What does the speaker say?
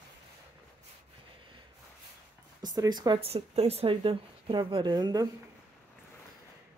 Os três quartos têm saída para a varanda.